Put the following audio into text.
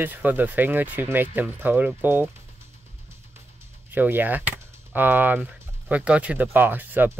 For the finger to make them portable. So yeah, let's go to the box. The